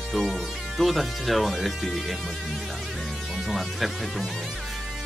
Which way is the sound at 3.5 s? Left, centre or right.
Centre.